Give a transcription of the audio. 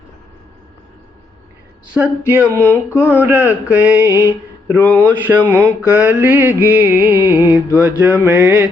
సత్యము కొరకై రోషము కలిగి ధ్వజమే.